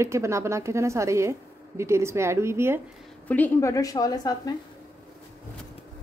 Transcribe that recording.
के बना बना के जो है ना सारे ये डिटेल इसमें ऐड हुई हुई है। Fully embroidered shawl है साथ में।